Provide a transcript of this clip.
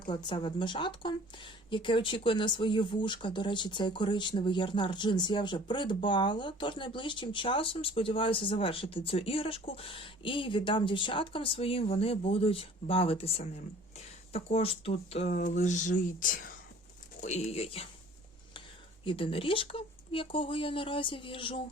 Це ведмежатко, яке очікує на свої вушка. До речі, цей коричневий ярнар джинс я вже придбала, тож найближчим часом сподіваюся завершити цю іграшку і віддам дівчаткам своїм, вони будуть бавитися ним. Також тут лежить ой-ой-ой, єдиноріжка, якого я наразі в'яжу.